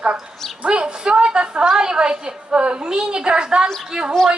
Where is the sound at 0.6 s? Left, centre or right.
Centre.